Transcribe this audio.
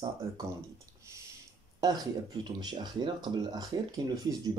Candide. أخي plutôt ماشي أخيرا، قبل الأخير كاين Le Fils du.